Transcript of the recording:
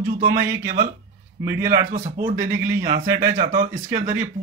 जूतों में ये केवल मीडियल आर्च को सपोर्ट देने के लिए यहाँ से अटैच आता है और इसके अंदर ये।